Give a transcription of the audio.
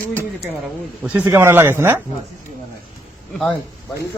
ওই CC camera লাগাইছে না? আইন।